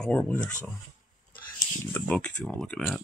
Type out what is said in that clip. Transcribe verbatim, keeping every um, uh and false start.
Horrible either, so give the book if you want to look at that.